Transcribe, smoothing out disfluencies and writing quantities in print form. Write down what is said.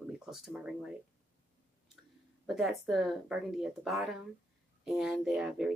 Let me get closer to my ring light. But that's the burgundy at the bottom, and they are very